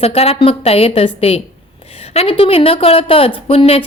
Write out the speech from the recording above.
सकारात्मकता येत असते आणि तुम्ही नकळतच पुण्याच्या.